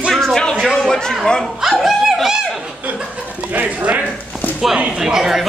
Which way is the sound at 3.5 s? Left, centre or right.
Right.